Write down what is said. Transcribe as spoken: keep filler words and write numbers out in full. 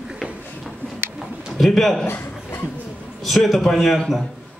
Ребят, все это понятно.